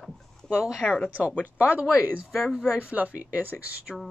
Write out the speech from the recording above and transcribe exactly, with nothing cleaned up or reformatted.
Little hair at the top, which by the way is very, very fluffy. It's extremely